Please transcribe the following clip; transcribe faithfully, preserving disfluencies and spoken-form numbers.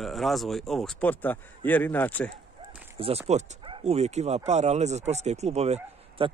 Razvoj ovog sporta, jer inače za sport uvijek ima para, ali ne za sportske klubove. Tako.